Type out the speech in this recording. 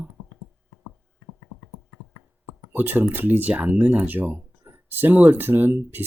뭐처럼 들리지 않느냐죠. Similar to는